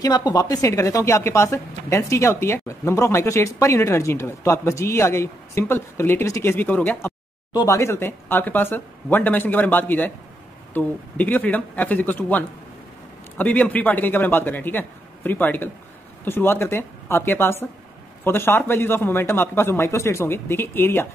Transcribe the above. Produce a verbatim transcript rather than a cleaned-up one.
मैं आपको वापस सेंड कर देता हूँ कि आपके पास डेंसिटी क्या होती है, number of microstates per unit energy interval. तो आपके पास जी आ गई, सिंपल। तो रिलेटिविस्टिक केस भी कवर हो गया। अब तो अब आगे चलते हैं, आपके पास वन डायमेंशन के बारे में बात की जाए तो degree of freedom F is equal to one. अभी भी हम फ्री पार्टिकल के बारे में बात कर रहे हैं, ठीक है, फ्री पार्टिकल। तो शुरुआत करते हैं। आपके पास for the sharp values of momentum आपके पास जो माइक्रोस्टेट्स होंगे, देखिए एरिया।